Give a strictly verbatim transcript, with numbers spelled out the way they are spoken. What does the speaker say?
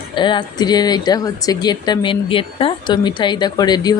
রাত্রিরের এটা হচ্ছে গেটটা, মেন গেটটা। তো মিঠাই দেখো রেডি।